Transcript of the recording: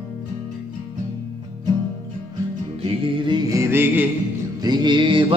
Digi, digi, digi, digi.